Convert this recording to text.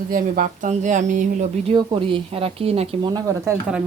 যদি আমি ভাবতাম যে আমি হলো ভিডিও করি, এরা কি নাকি মনে করে, তাহলে তার আমি।